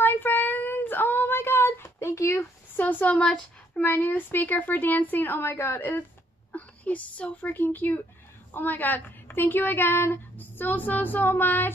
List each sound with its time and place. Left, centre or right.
0.0 s child singing: left
2.7 s speech: left
3.8 s a woman's voice: left